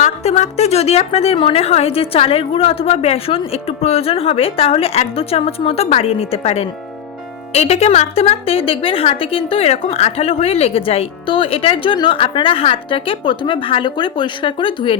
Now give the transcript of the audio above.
মাখতে মাখতে যদি আপনাদের মনে হয় যে চালের গুঁড়ো অথবা বেসন একটু প্রয়োজন হবে, তাহলে 1-2 চামচ মতো বাড়িয়ে নিতে পারেন। এটাকে মাখতে মাখতে দেখবেন হাতে কিন্তু এরকম আঠালো হয়ে লেগে যায়। তো এটার জন্য আপনারা হাতটাকে প্রথমে ভালো করে পরিষ্কার করে ধুয়ে